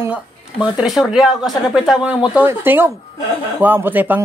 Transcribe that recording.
Mga treasure diya ako sa dapita mga moto tingog. Wa ang putay pang.